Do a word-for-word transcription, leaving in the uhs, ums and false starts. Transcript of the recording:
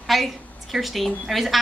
Hi, it's Kirstine. I was